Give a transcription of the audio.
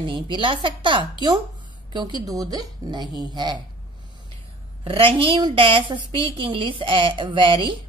नहीं पिला सकता। क्यों? क्योंकि दूध नहीं है। Rahim dash speak English very।